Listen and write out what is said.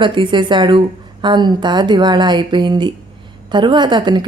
తీసేశాడు. అంతా దివాళా అయిపోయింది. తరువాత అతనికి.